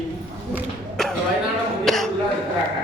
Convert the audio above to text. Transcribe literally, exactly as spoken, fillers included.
வயதான முதியவர்கள்லாம் இருக்கிறாங்க.